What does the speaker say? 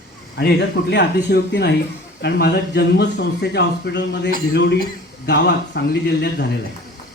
आणि याच्यात कुठली अतिशयोक्ती नाही, कारण माझा जन्मच संस्थेच्या हॉस्पिटलमध्ये भिलवडी गावात, सांगली जिल्ह्यात झालेला आहे.